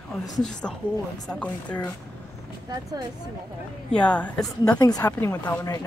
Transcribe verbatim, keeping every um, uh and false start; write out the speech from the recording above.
Oh, this is just a hole and it's not going through. That's a single hole. Yeah, it's nothing's happening with that one right now.